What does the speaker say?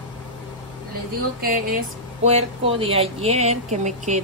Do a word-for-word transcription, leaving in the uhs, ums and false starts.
Les digo que es puerco de ayer que me quedó.